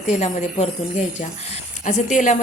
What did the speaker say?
तेलामध्ये परतून घ्यायच्या. असं तेलामध्ये.